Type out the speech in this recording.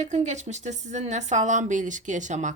Yakın geçmişte sizinle sağlam bir ilişki yaşamak.